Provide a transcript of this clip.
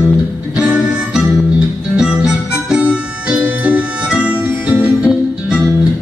(no speech)